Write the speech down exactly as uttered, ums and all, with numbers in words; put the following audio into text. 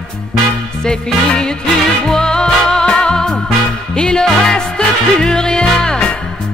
C'est fini, tu vois, il ne reste plus rien.